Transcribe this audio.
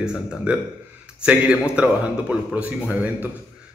De Santander. Seguiremos trabajando por los próximos eventos.